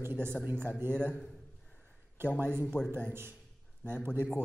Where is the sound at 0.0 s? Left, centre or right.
Right.